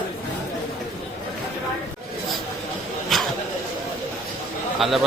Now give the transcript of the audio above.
आल्यापासून.